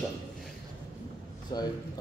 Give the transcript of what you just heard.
So.